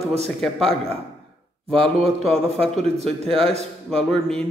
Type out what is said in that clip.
Você quer pagar. Valor atual da fatura R$ 18, valor mínimo.